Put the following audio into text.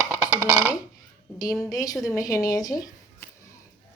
শুধু আমি ডিম দিয়েই শুধু মেখে নিয়েছি।